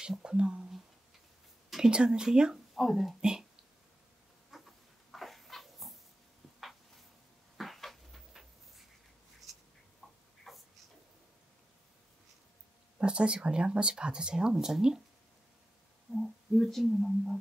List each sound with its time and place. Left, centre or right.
0.0 s speech: centre
1.8 s a woman's voice: centre
2.7 s speech: centre
3.2 s speech: centre
4.5 s dog: centre
7.5 s a sound: centre
10.5 s a sound: centre
13.0 s speech: centre
16.2 s speech: centre